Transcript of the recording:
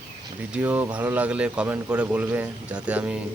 Video ভালো লাগলে comment করে বলবে, যাতে আমি।